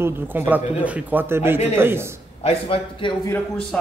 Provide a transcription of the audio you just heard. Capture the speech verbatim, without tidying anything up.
Tudo, comprar tudo, chicote, é bem, tudo é isso. Aí você vai, eu vira cursar.